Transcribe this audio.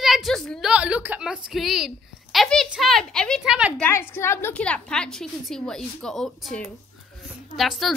I just not look at my screen? Every time I die, it's because I'm looking at Patrick and see what he's got up to. That's the